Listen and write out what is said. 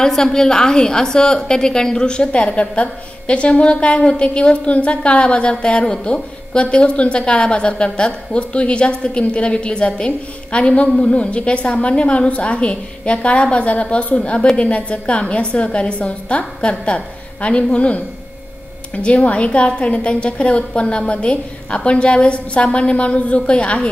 संपलेला आहे असं त्या ठिकाणी दृश्य तयार करतात. त्याच्यामुळं काय होते की वस्तूंचा काळा बाजार तयार होतो किंवा ते वस्तूंचा काळा बाजार करतात, वस्तू ही जास्त किमतीला विकली जाते आणि मग म्हणून जे काही सामान्य माणूस आहे या काळा बाजारापासून अभय देण्याचं काम या सहकारी संस्था करतात. आणि म्हणून जेव्हा एका अर्थाने त्यांच्या खऱ्या उत्पन्नामध्ये आपण ज्यावेळेस सामान्य माणूस जो काही आहे.